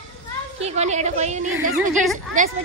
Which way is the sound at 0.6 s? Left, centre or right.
Centre.